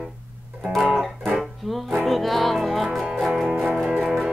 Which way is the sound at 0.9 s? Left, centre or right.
Centre.